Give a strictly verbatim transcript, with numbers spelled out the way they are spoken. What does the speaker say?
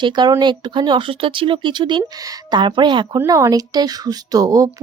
সে কারণে একটুখানি অসুস্থ ছিল কিছুদিন, তারপরে এখন না অনেকটাই সুস্থ ও।